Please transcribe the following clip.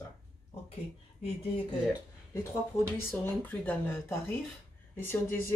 Ok. Il dit que les trois produits sont inclus dans le tarif. Et si on désire